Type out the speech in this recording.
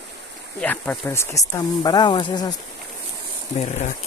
Ya, pero es que están bravas esas berraqueras.